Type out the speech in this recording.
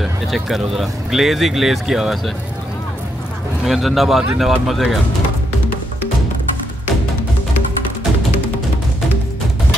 ये चेक करो ज़रा, ग्लेज ही ग्लेज किया हुआ ऐसे। लेकिन जिंदाबाद जिंदाबाद, मज़े गया।